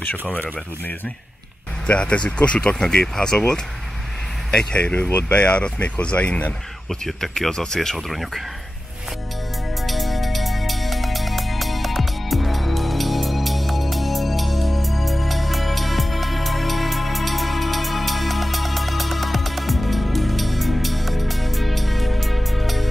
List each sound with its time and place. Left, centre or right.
0.3 s speech: left; by 3.6 s centre
4.7 s speech: left
6.9 s speech: centre
9.8 s music: centre